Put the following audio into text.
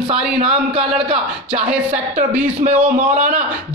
अंसारी नाम का लड़का, चाहे सेक्टर 20 में वो मौलाना।